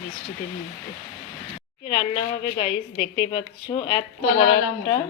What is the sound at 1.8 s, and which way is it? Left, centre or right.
Speech, left.